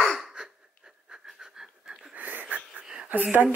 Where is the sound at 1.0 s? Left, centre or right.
Centre.